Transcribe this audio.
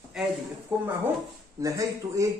ادي الكم اهو، نهايته إيه؟